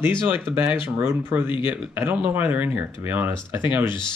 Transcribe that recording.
These are like the bags from RodentPro that you get. I don't know why they're in here, to be honest. I think I was just